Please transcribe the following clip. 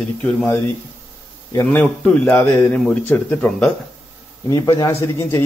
ശരിക്കും ഒരുമാതിരി എണ്ണയൊട്ടുമില്ലാതെ ഇതിനെ മൊരിച്ചെടുത്തിട്ടുണ്ട്. ഇനിയിപ്പോൾ ഞാൻ ശരിക്കും